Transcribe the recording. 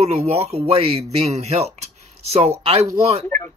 To walk away being helped. So I want